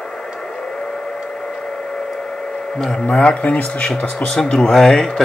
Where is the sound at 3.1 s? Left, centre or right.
Left.